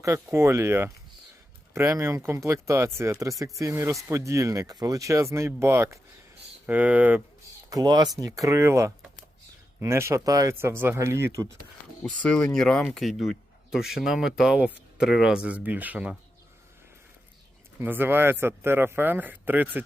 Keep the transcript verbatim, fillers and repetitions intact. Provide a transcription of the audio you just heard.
Колія, преміум комплектація, трисекційний розподільник, величезний бак, е, класні крила, не шатаються взагалі тут, усилені рамки йдуть, товщина металу в три рази збільшена. Називається Terrafeng тридцять.